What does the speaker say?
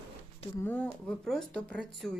Тому ви просто працюєте.